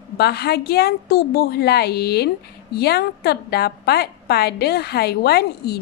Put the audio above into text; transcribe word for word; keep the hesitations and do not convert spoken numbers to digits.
Bahagian tubuh lain yang terdapat pada haiwan ini.